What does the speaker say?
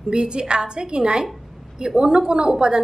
বিচি আছে কি নাই, কি অন্য কোনো উপাদান।